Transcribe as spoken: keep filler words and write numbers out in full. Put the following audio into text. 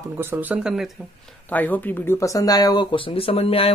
उनको सोल्यूशन करने थे। तो I hope ये वीडियो पसंद आया होगा, क्वेश्चन भी समझ में आया।